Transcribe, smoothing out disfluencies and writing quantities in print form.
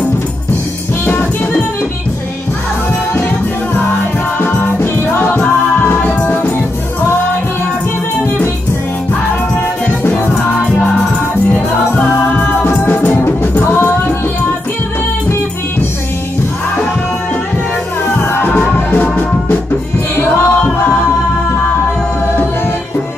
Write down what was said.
He has given me victory. I will lift him higher. Jehovah, I will lift him higher. Oh, he has given me victory. I will lift him higher. Jehovah, I will lift him higher. Oh, he has given me victory. I will lift him higher. Jehovah, I will lift him.